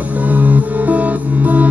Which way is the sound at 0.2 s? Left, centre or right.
Right.